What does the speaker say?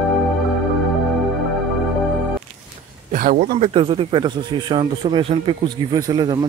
Hi, welcome back to Exotic Pet Association. दोस्तों, मेरे channel पे कुछ गिव चल रहा है।